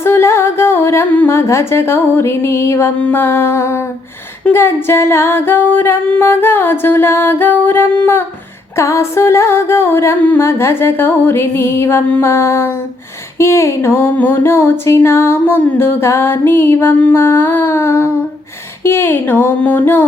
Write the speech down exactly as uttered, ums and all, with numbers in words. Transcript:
కాసుల గౌరమ్మ గజగౌరి నీవమ్మ. గజ్జల గౌరమ్మ గాజుల గౌరమ్మ కాసుల గౌరమ్మ గజగౌరి నీవమ్మ. ఏ నోము నోచినా ముందుగా నీవమ్మా, ఏ నోము నో.